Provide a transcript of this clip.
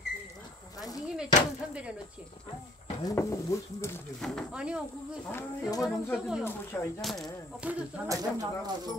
만진 김에 지금 선별해 놓지. 아이고, 뭘 선별을 해. 아니요, 그거 아, 영어 농사 짓는 곳이 아니잖아. 그래도 아니, 썩어.